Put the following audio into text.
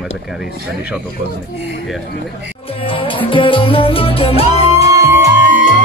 Ezeken részt venni, csatlakozni értük.